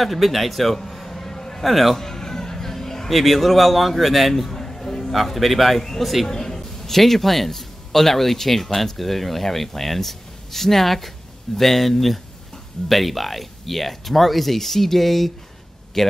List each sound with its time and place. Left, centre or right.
0.0 s a sound: centre; by 1.6 s left
1.6 s speech: centre
2.0 s music: centre
3.1 s speech: centre
4.4 s a sound: centre
5.1 s speech: centre
6.2 s a man's voice: centre